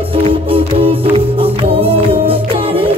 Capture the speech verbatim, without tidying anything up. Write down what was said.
Amor.